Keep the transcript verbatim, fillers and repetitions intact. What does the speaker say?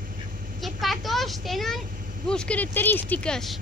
Aquests patos tenen dues característiques.